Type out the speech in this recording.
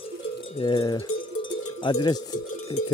Adres.